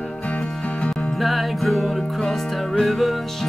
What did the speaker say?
And I rode across that river. She